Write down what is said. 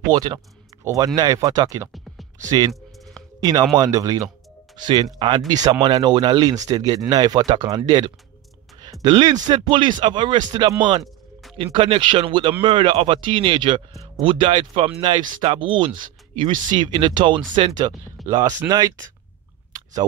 Report, you know, over knife attack, you know, saying in a Mandeville, you know, saying, and this a man I know in a Linstead get knife attack and dead. The Linstead police have arrested a man in connection with the murder of a teenager who died from knife stab wounds he received in the town center last night. It's a